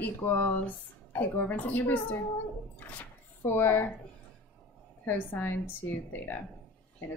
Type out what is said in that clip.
Equals, okay, go over and sit in your booster. 4 cosine 2 theta.